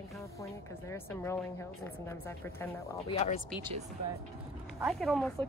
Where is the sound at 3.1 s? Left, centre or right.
Left.